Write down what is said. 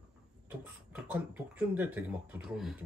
독주인데 되게 막 부드러운 느낌.